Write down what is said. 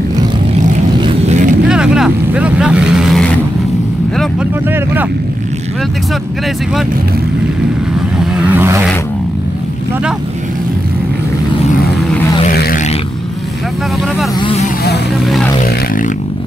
Kina na kuna. Berok na. Berok on board na yan kuna. Noel Tixon kena si Kwan. Sada. Lang lang kabar.